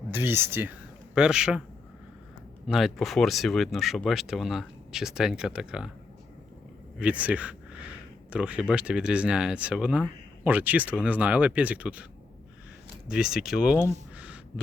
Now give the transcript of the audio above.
201. Навіть по форсі видно, що, бачите, вона чистенька така. Від цих трохи, бачите, відрізняється вона. Може, чисто, не знаю, але пезик тут 200 кОм.